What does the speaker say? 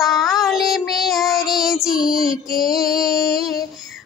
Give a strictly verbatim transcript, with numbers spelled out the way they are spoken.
साल में अर्जी के।